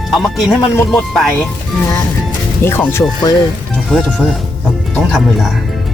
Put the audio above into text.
เอามากินให้มันหมดหมดๆไป นี่ของโชเฟอร์ โชเฟอร์โชเฟอร์เราต้องทำเวลา